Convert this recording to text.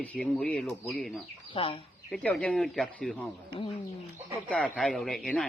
สิงห์บุรี ลพบุรีเนาะ ค่ะ เขาเจ้ายังรู้จักชื่อเฮาว่ะ บ่กล้าขายดอกแหละ ไอ้นาย